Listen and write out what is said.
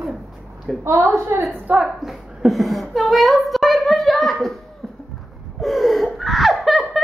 Good. Oh shit, it's stuck. The whale's stuck in my shirt.